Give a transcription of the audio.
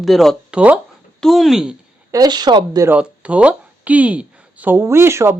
শব্দের অর্থ তুমি, এ শব্দের অর্থ কি। সৌই শব্দ।